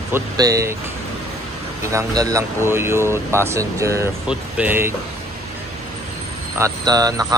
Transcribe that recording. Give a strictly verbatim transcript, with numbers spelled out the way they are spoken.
Foot peg. Tinanggal lang po yung passenger foot peg. At uh, naka